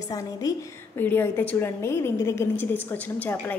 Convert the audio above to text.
అనేది వీడియో అయితే చూడండి. ఇది ఇంటి దగ్గర నుంచి తీసుకొచ్చినాం చేపలు.